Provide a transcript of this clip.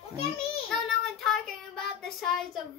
Right? No, I'm talking about the size of.